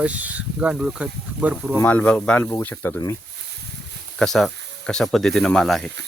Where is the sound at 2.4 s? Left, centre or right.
Left.